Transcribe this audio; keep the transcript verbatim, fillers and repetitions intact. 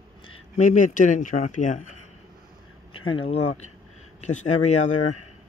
Maybe it didn't drop yet. I'm trying to look, because every other.